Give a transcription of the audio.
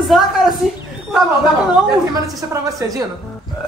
Cara, assim. Tá bom, tá bom. Não. Eu tenho uma notícia pra você, Dino.